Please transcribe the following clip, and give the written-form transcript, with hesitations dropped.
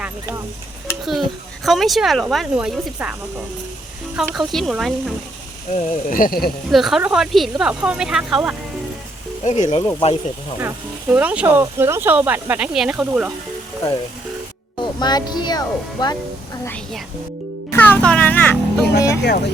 ามอีกรอบ คือเขาไม่เชื่อหรอกว่าหนูอายุ13อะพ่อเขาคิดหนู100ทำไม เออ หรือเขาทอนผิดหรือเปล่าพ่อไม่ทักเขาอะ ไม่ผิดแล้วลูกใบเสร็จของ อ้าวหนูต้องโชว์บัตรนักเรียนให้เขาดูเหรอ เออ มาเที่ยววัดอะไรอะข้าวตอนนั้นอะตรงนี้ แก้วก็